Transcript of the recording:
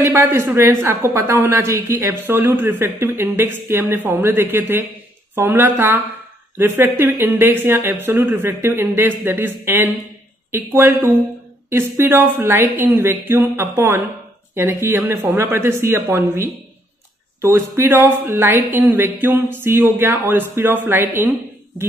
पहली बात स्टूडेंट्स, आपको पता होना चाहिए कि absolute refractive index के हमने फॉर्मूले देखे थे। फॉर्मूला था रिफ्रैक्टिव इंडेक्स या absolute refractive index that is n equal to speed of light in vacuum upon, यानी कि हमने फॉर्मूला पढ़े थे c upon v। तो speed of light in vacuum c हो गया और speed of light in